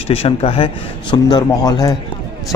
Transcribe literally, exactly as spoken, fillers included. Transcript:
Station का है। सुंदर माहौल है।